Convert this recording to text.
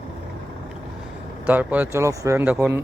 তারপরে চলো ফ্রেন্ড, এখন।